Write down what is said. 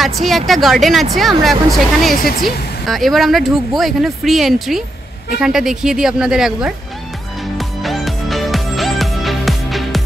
কাছেই একটা গার্ডেন আছে, আমরা এখন সেখানে এসেছি। এবার আমরা ঢুকবো, এখানে ফ্রি এন্ট্রি। এখানটা দেখিয়ে দিই আপনাদের একবার।